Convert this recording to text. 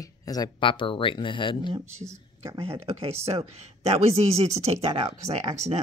As I pop her right in the head. Yep, she's got my head. Okay, so that was easy to take that out because I accidentally.